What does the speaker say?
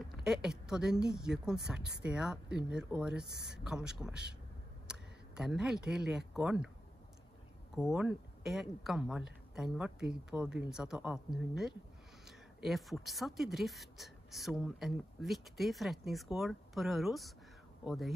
Er et av de nye konsertsteda under årets Kammerskommers. Dem holder til i Lekgården. Gården er gammal. Den vart bygd på begynnelsen av 1800. Er fortsatt i drift som en viktig forretningsgård på Røros, og det er.